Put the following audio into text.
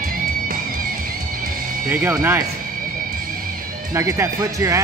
There you go, nice. Now get that foot to your